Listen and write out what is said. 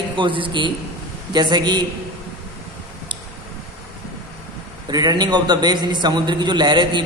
कोशिश की, जैसे कि returning of the waves, यानी समुद्र की जो लहरें थी।